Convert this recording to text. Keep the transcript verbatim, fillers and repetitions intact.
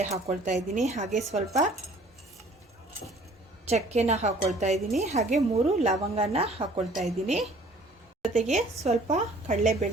ಹಾಕ್ಕೊಳ್ತಾ ಇದ್ದೀನಿ. ಹಾಗೆ ಸ್ವಲ್ಪ ಚಕ್ಕೆನ ಹಾಕ್ಕೊಳ್ತಾ ಇದ್ದೀನಿ. ಹಾಗೆ ಮೂರು ಲವಂಗನ ಹಾಕ್ಕೊಳ್ತಾ ಇದ್ದೀನಿ. ಜೊತೆಗೆ ಸ್ವಲ್ಪ ಕಡಲೆಬೇಳೆ.